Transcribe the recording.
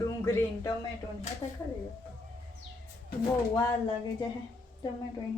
ડુંગળી ને ટમેટો ને હેતા ખરી, બહુ વાર લાગે છે ટમેટો.